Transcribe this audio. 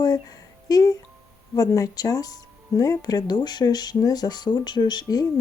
І водночас не придушуєш, не засуджуєш і